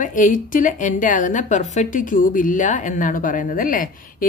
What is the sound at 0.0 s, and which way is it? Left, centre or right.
A woman's voice, left.